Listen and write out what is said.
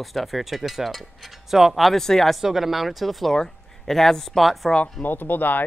Stuff here, check this out. So obviously I still got to mount it to the floor. It has a spot for multiple dies.